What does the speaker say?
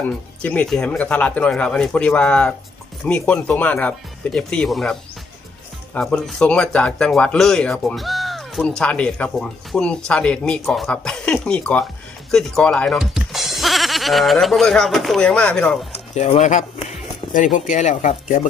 คลิปนี้ที่ให้มันกระทะรัดจะหน่อยนะครับ อันนี้พอดีว่ามีคนส่งมานะครับ เป็น FC ผมนะครับ เพิ่นส่งมาจากจังหวัดเลยนะครับผม คุณชาเดชครับผม คุณชาเดชมีเกาะครับ มีเกาะคือที่เกาะหลายเนาะ แล้วเบิ่งครับเพิ่นส่งอย่างมาพี่น้องแกะออกมาครับ อันนี้ผมแกะแล้วครับแกะเบิ่ง